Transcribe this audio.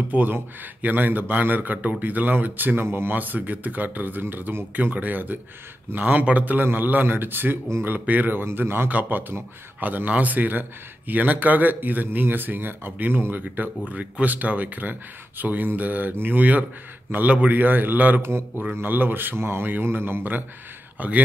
போதும். ஏன்னா இந்த banner, cut out இதெல்லாம் வச்சு நம்ம மாசு கெத்து காட்டுறதுன்றது முக்கியம் கிடையாது. நான் படத்தில் நல்லா நடித்து உங்களை பேரை வந்து நான் காப்பாற்றணும், அதை நான் செய்கிறேன். எனக்காக இதை நீங்கள் செய்யுங்க அப்படின்னு உங்ககிட்ட ஒரு ரிக்வெஸ்ட்டாக வைக்கிறேன். ஸோ இந்த நியூ இயர் நல்லபடியாக எல்லாருக்கும் ஒரு நல்ல வருஷமாக அமையும்னு நம்புகிறேன். அகெயின்.